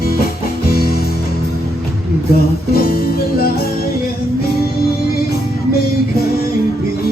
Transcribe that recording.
ก็ตรงเวลาอย่างนี้ ไม่เคยเปลี่ยน